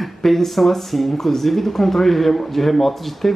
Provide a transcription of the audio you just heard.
pensam assim, inclusive do controle de remoto de TV.